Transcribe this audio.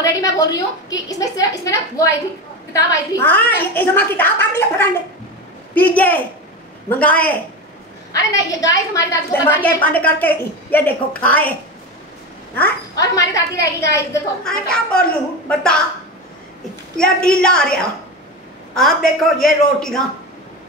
Already मैं बोल रही हूँ कि इसमें सिर्फ इसमें ना वो आई थी, किताब आई थी। हाँ, इसमें किताब आ गई फ्रेंड, पीजे मंगाए। अरे नहीं, ये गाइस हमारी दादी को पता नहीं है। दरवाजे बंद करके ये देखो खाए। हाँ? और हमारी दादी रहेगी गाइस, देखो। मैं क्या बोलूं बता, ये ढीला आ रहा। आप देखो ये रोटियां।